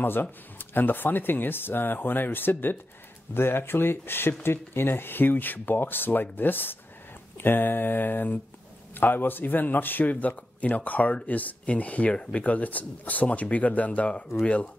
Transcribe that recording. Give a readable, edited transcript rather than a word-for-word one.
Amazon. And the funny thing is, when I received it, they actually shipped it in a huge box like this, and I was even not sure if the card is in here because it's so much bigger than the real.